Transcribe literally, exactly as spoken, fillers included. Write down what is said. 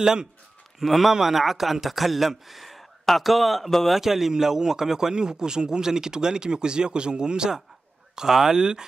Ma manaaka an takallam, akawa baba yake alimlaumu akamwambia, kwa nini hukuzungumza? Ni kitu gani kimekuzuia kuzungumza? Qal.